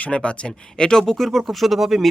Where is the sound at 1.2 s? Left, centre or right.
Centre.